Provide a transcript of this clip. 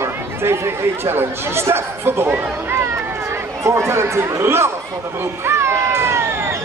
TVE Challenge, Stef van Doorn. Voor het talentteam Ralf van der Broek.